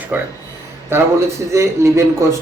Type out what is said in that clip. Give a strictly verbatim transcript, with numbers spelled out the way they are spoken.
করে। তারা বলেছে যে live in cost.